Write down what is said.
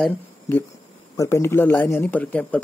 Perpendicular line यानी।